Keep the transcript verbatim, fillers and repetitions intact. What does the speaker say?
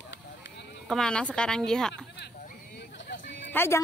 Kemana sekarang Jiha? Hai, jangan.